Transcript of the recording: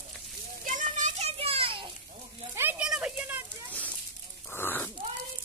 चलो नाचे जाए। ए, चलो भैया नाचे।